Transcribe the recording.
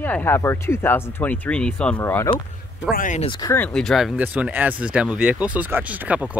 I have our 2023 Nissan Murano. Brian is currently driving this one as his demo vehicle, so it's got just a couple